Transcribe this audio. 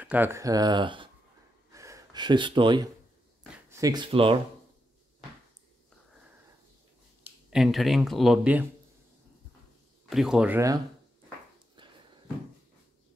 Как шестой, sixth floor, entering lobby, прихожая.